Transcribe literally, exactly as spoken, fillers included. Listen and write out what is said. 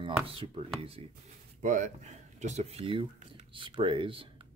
Off super easy, but just a few sprays.